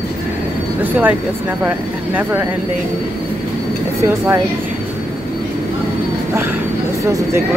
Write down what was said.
I just feel like it's never, never ending. It feels like, it feels ridiculous.